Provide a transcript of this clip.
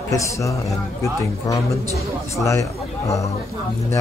Pizza and good environment. It's like.